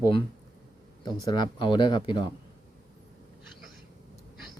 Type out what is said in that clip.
ผม ต้องสลับเอาเด้อครับพี่น้อง